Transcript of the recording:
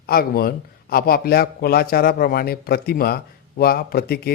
आगमन, आपापल्या कुलाचाराप्रमाणे प्रतिमा वा प्रतिके.